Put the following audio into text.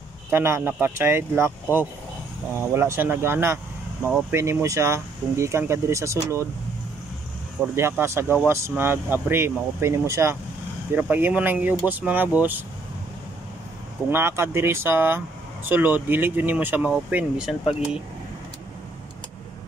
Kana naka child lock off. Wala siya nagana. Ma-open nimo siya kung gikan ka diri sa sulod or diha ka sa gawas mag-abre, ma-open nimo siya. Pero pag imo nang iubos mga boss, kung naa ka diri sa sulod, dili jud nimo siya ma-open bisan pag.